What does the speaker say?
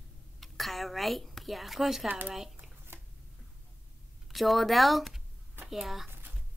Kyle Wright? Yeah, of course Kyle Wright. Jo Adell? Yeah.